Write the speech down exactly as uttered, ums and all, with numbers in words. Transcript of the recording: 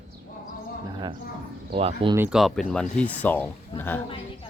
นะฮะเพราะว่าพรุ่งนี้ก็เป็นวันที่สองนะฮะ